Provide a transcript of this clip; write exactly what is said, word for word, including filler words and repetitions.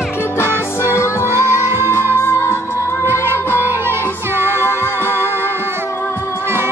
Kita semua Indonesia.